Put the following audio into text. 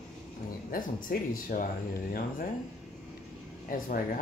I mean, that's some titties show out here, you know what I'm saying? That's right, girl.